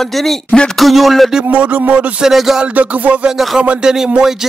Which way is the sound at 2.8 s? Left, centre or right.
Right.